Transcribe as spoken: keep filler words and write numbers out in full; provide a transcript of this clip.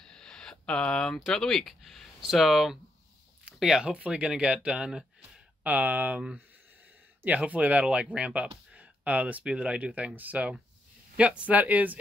um, throughout the week. So, but yeah, hopefully gonna get done. Um, yeah, hopefully that'll like ramp up, uh, the speed that I do things. So yeah, so that is